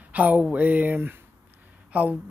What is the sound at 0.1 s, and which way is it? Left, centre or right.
Speech, right.